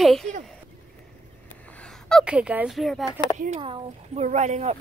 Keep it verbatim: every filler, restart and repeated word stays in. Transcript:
Okay. Okay, guys, we are back up here now. We're riding up.